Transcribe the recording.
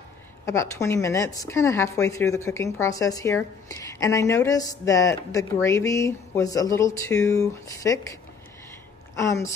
About 20 minutes, kind of halfway through the cooking process here. And I noticed that the gravy was a little too thick. So